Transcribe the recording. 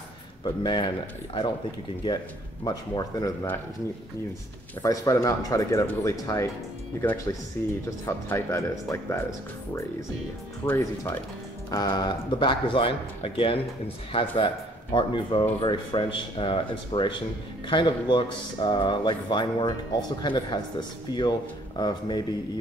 But man, I don't think you can get much more thinner than that. If I spread them out and try to get it really tight, you can actually see just how tight that is. Like, that is crazy, crazy tight. The back design, again, has that Art Nouveau, very French inspiration. Kind of looks like vine work. Also kind of has this feel of maybe